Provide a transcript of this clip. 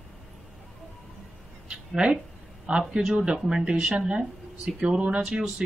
Right. आपके जो documentation है सिक्योर होना चाहिए, उस।